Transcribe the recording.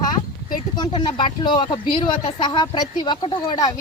పెట్టుకుంటున్న బట్టలు ఒక బీరువాతో సహా ప్రతి ఒక్కటి కూడా.